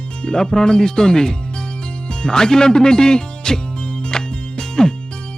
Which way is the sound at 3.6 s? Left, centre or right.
Left.